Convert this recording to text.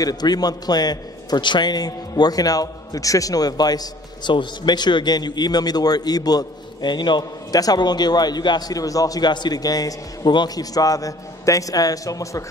Get a 3-month plan for training, working out, nutritional advice. So make sure, again, you email me the word ebook. And, you know, that's how we're going to get right. You guys see the results. You guys see the gains. We're going to keep striving. Thanks, Ash, so much for coming.